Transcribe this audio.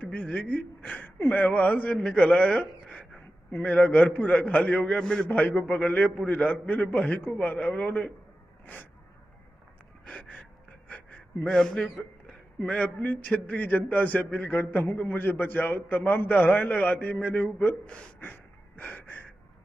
बीजेगी। मैं वहाँ से निकल आया, मेरा घर पूरा खाली हो गया। मेरे भाई को पकड़ लिया, पूरी रात मेरे भाई को मारा उन्होंने। मैं अपनी क्षेत्र की जनता से अपील करता हूँ कि मुझे बचाओ। तमाम धाराएं लगा दी मेरे ऊपर।